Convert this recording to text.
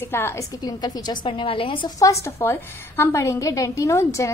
इसके clinical features पढ़ने वाले हैं। So first of all हम पढ़ेंगे डेंटिनो।